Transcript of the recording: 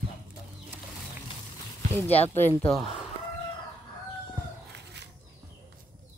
Ini jatuhin tuh.